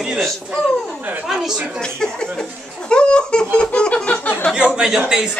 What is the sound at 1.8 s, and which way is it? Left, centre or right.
Speech, centre.